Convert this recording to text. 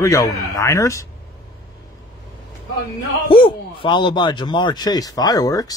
Here we go, Niners. Another one. Followed by Ja'Marr Chase, fireworks.